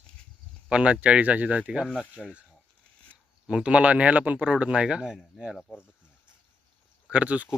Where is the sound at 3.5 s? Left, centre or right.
Centre.